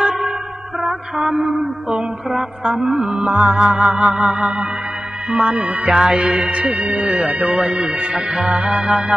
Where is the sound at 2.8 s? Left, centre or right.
Centre.